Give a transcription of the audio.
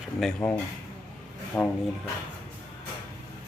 ในห้อง ห้องนี้นะครับ